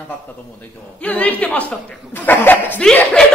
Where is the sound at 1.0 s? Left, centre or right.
Left.